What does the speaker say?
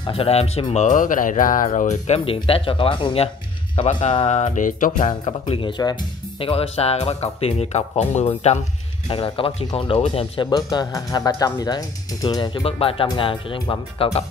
Và sau đây em sẽ mở cái này ra rồi kém điện test cho các bác luôn nha. Các bác để chốt hàng các bác liên hệ cho em. Nếu các bác ở xa các bác cọc tiền thì cọc khoảng 10%, hoặc là các bác chuyển khoản đủ thì em sẽ bớt 200-300 gì đấy. Thường thường thì em sẽ bớt 300 ngàn cho sản phẩm cao cấp.